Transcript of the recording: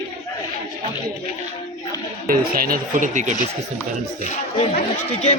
Sainath photo తీక discussion parents.